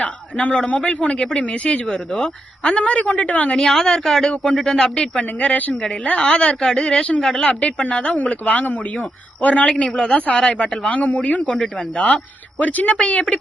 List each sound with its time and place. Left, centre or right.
0.0 s a sound: left
0.7 s a man's voice: left
1.9 s speech: centre
2.8 s a man's voice: left
3.7 s speech: centre
4.3 s speech: left
7.6 s speech: left
8.3 s a man's voice: left
9.9 s speech: left
10.2 s a man's voice: left
11.8 s speech: left
12.5 s a man's voice: left